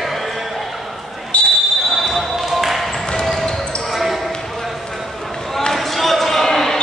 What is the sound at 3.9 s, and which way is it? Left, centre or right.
Basketball bounce, centre.